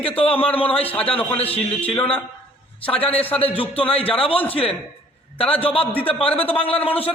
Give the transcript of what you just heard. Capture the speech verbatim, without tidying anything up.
তো আমার মনে হয় শাহজাহান ওখানে ছিল- ছিল না, শাহজাহান এর সাথে যুক্ত নাই। যারা বলছিলেন তারা জবাব দিতে পারবে তো বাংলার মানুষের।